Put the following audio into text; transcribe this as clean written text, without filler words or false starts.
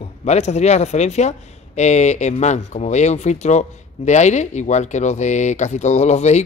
¿Vale? Esta sería la referencia en MAN. Como veis, es un filtro de aire, igual que los de casi todos los vehículos.